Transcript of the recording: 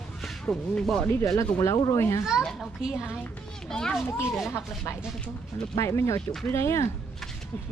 Cũng bỏ đi nữa là cũng lâu rồi hả? Dạ lâu khi 2 năm mà chi nữa là học lớp 7 đó cô. Lớp 7 mà nhỏ chút đi đấy à.